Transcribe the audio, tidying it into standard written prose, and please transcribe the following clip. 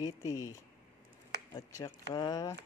At saka.